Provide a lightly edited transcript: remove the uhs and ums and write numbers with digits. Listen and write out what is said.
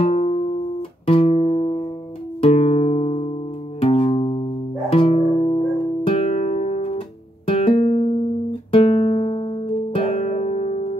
(no speech)